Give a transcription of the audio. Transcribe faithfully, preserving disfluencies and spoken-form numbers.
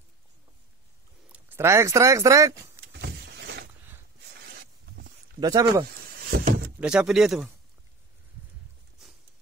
Strike, strike, strike. Udah capek, Bang? Udah capek dia tuh, Bang.